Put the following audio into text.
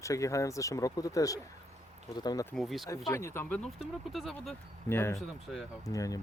Jak jechałem w zeszłym roku, to też, bo to tam na tym łowisku, gdzie... Ale fajnie, tam będą w tym roku te zawody. Ja bym Nie, się tam przejechał. nie, nie.